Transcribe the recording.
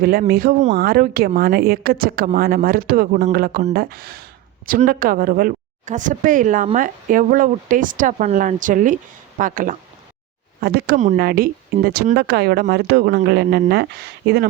இதில் மிகவும் ஆரோக்கியமான எக்கச்சக்கமான மருத்துவ குணங்களை கொண்ட சுண்டக்காய் வறுவல் கசப்பே இல்லாமல் எவ்வளவு டேஸ்ட்டாக பண்ணலான்னு சொல்லி பார்க்கலாம். அதுக்கு முன்னாடி இந்த சுண்டைக்காயோட மருத்துவ குணங்கள் என்னென்ன, இது.